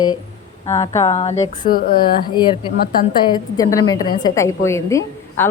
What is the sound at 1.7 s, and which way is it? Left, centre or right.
Speech, left.